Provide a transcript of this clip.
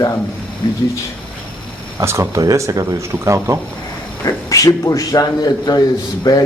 Widzicie? A skąd to jest? Jaka to jest sztuka oto? Przypuszczanie to jest z